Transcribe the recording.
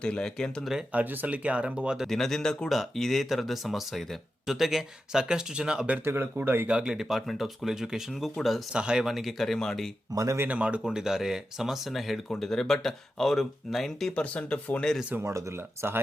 ಇಲ್ಲ. ಯಾಕೆ ಅಂತಂದ್ರೆ ಅರ್ಜಿ ಸಲ್ಲಿಕೆ ಆರಂಭವಾದ ದಿನದಿಂದ ಕೂಡ ಇದೇ ತರದ ಸಮಸ್ಯೆ ಇದೆ. ಜೊತೆಗೆ ಸಾಕಷ್ಟು ಜನ ಅಭ್ಯರ್ಥಿಗಳು ಕೂಡ ಈಗಾಗಲೇ department of school ಎಜುಕೇಶನ್ಗೂ ಕೂಡ ಸಹಾಯವಾಣಿಗೆ ಕರೆ ಮಾಡಿ ಮನವಿಯನ್ನು ಮಾಡಿಕೊಂಡಿದ್ದಾರೆ, ಸಮಸ್ಯೆನ ಹೇಳ್ಕೊಂಡಿದ್ದಾರೆ. ಬಟ್ ಅವರು 90% ಫೋನೇ ರಿಸೀವ್ ಮಾಡೋದಿಲ್ಲ. ಸಹಾಯ.